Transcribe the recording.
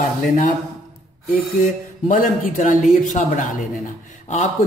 कर लेना, एक मलहम की तरह लेप सा बना लेना। आपको।